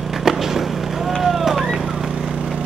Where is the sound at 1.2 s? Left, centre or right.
Centre.